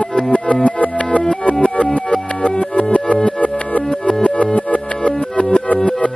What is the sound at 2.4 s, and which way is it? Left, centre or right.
Music, left.